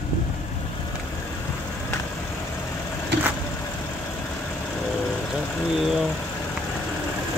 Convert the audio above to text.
There's that wheel.